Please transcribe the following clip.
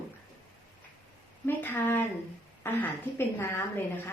ไม่ทานอาหารที่เป็นน้ำเลยนะคะ